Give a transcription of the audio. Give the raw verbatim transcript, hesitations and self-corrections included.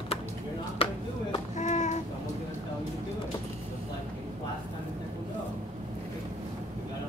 If you're not gonna do it, someone's gonna tell you to do it. Just like in class time in Taekwondo. You gotta.